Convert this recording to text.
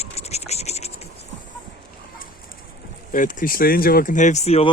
Evet, kışlayınca bakın hepsi yola.